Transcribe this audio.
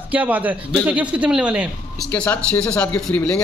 क्या बात है। तो इसमें गिफ्ट कितने मिलने वाले हैं? इसके साथ 6 से 7 गिफ्ट फ्री मिलेंगे।